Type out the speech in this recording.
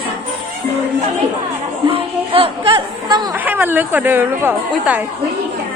เออ ก็ต้องให้มันลึกกว่าเดิมหรือเปล่า อุ้ยตาย วิธีการ